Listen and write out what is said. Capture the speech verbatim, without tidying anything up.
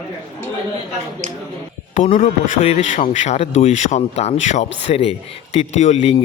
পনেরো বছরের সংসার, দুই সন্তান সব ছেড়ে তৃতীয় লিঙ্গ।